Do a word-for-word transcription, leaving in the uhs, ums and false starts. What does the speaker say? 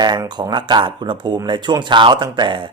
ลงของอากาศอุณหภูมิในช่วงเช้าตั้งแต่